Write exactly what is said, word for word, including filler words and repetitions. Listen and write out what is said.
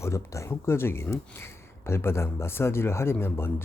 어렵다. 효과적인 발바닥 마사지를 하려면 먼저.